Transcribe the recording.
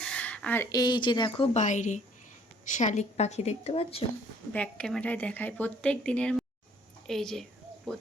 আর এই যে দেখো বাইরে শালিক পাখি দেখতে পাচ্ছ, ব্যাক ক্যামেরায় দেখায় প্রত্যেক দিনের। এই যে।